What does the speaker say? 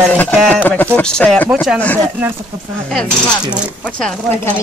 Kell, meg fogselyem. Bocsánat, de nem szoktam szemet. Ez van. Bocsánat, nekem.